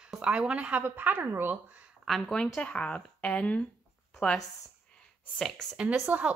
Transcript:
If I want to have a pattern rule, I'm going to have n plus 6, and this will help.